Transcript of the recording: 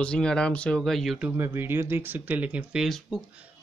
आराम से होगा, यूट्यूब में वीडियो देख सकते हैं, लेकिन फेसबुक।